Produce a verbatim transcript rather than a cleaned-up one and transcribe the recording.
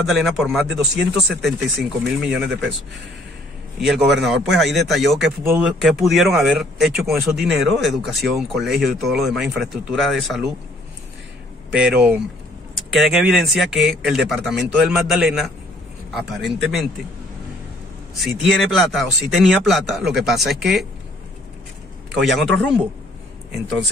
Magdalena por más de doscientos setenta y cinco mil millones de pesos. Y el gobernador pues ahí detalló qué, qué pudieron haber hecho con esos dineros, educación, colegio y todo lo demás, infraestructura de salud. Pero queda en evidencia que el departamento del Magdalena, aparentemente, si tiene plata o si tenía plata, lo que pasa es que cogían otro rumbo. Entonces,